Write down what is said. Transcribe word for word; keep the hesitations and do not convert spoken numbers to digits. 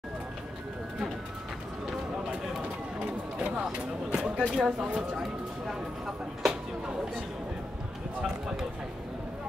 我感觉要上我家里。